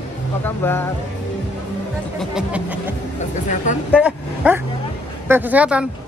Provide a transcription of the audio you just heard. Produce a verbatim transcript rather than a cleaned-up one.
Apa kabar? Tes kesehatan? Hah? Tes kesehatan?